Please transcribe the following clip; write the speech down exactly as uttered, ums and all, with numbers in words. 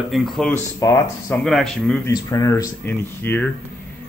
Enclosed spot. So I'm gonna actually move these printers in here.